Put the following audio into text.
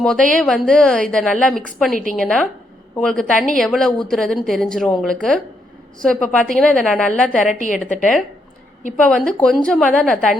முதையே வந்து இதை நல்லா மிக்ஸ் பண்ணிட்டீங்கன்னா உங்களுக்கு தண்ணி எவ்வளோ ஊற்றுறதுன்னு தெரிஞ்சிரும் உங்களுக்கு. ஸோ இப்போ பார்த்தீங்கன்னா இதை நான் நல்லா திரட்டி எடுத்துட்டேன். இப்போ வந்து கொஞ்சமாக தான் நான் தண்ணி.